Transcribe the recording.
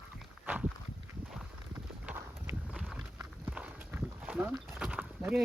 मग? बरे.